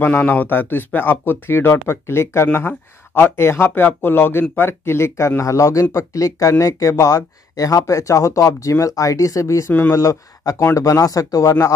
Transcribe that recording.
बनाना होता है। तो इस पर आपको 3 डॉट पर क्लिक करना है और यहाँ पे आपको लॉगिन पर क्लिक करना है। लॉगिन पर क्लिक करने के बाद यहाँ पे चाहो तो आप जीमेल आईडी से भी इसमें मतलब अकाउंट बना सकते हो, वरना।